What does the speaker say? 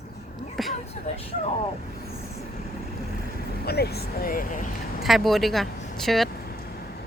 You go to the shop. Honestly. ถ่ายโบสดีกว่า เชิ้ต.